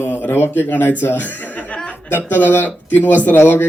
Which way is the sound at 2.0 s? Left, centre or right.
Left.